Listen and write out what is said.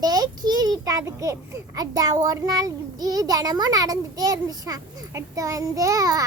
கீறிட்டு அதுக்கு ஒரு நாள் இப்படி தினமும் நடந்துகிட்டே இருந்துச்சான். அடுத்து வந்து.